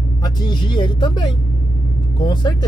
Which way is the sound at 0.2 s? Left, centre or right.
Centre.